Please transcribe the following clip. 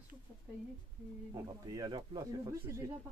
Pour payer. On va payer à leur place, y a pas de Et le bus est souci. Déjà.